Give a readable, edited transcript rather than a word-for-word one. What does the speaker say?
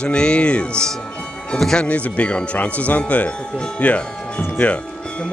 Cantonese. Well, the Cantonese are big on trances, aren't they? Yeah.